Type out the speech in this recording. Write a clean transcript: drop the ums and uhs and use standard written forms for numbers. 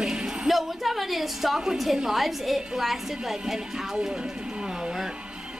No, one time I did a stock with 10 lives. It lasted like an hour. Oh, work.